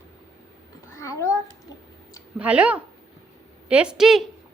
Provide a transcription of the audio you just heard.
ভালো। ভালো, টেস্টি।